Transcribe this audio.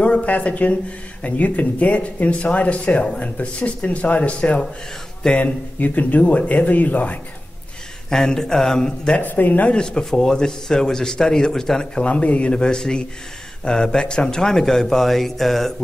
You're a pathogen and you can get inside a cell and persist inside a cell, then you can do whatever you like. And that's been noticed before. This was a study that was done at Columbia University back some time ago by